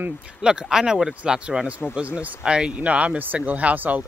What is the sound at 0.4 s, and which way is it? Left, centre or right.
Speech, centre.